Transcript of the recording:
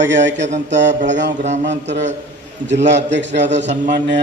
ಆಯ್ಕೆಯಾದಂಥ ಬೆಳಗಾವಿ ಗ್ರಾಮಾಂತರ ಜಿಲ್ಲಾ ಅಧ್ಯಕ್ಷರಾದ ಸನ್ಮಾನ್ಯ.